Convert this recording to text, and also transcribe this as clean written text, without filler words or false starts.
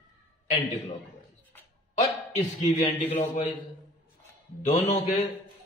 Anti clockwise, और इसकी भी एंटी क्लॉकवाइज, दोनों के।